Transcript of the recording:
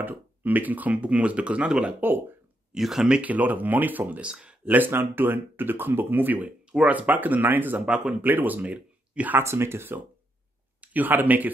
Making comic book movies because now they were like, oh, you can make a lot of money from this. Let's now do the comic book movie way. Whereas back in the 90s and back when Blade was made, you had to make a film. You had to make a